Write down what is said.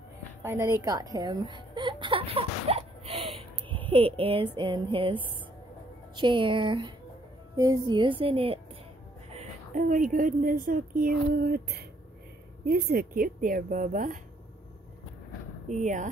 Finally got him. He is in his chair. He's using it. Oh my goodness, so cute. You're so cute there, Bubba. Yeah.